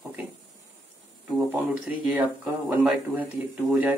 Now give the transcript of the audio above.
Okay, 2 upon √3, ये आपका 1/2 है तो ये 2 हो जाएगा।